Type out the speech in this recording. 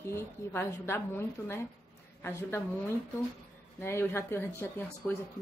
Aqui, que vai ajudar muito, né? Ajuda muito, né? A gente já tem as coisas aqui.